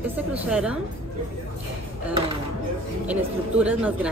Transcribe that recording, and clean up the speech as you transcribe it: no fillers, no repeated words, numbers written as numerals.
Este crucero en estructura es más grande.